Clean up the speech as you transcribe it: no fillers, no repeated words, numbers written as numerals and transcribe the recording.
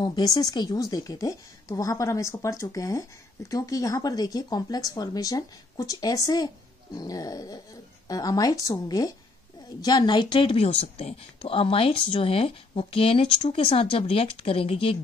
Basis के use देखे थे, तो वहां पर हम इसको पढ़ चुके हैं। क्योंकि यहाँ पर देखिए कॉम्प्लेक्स फॉर्मेशन कुछ ऐसे अमाइड्स होंगे या नाइट्रेट भी हो सकते हैं। तो अमाइड्स जो है वो KNH2 के साथ जब रिएक्ट करेंगे, ये एक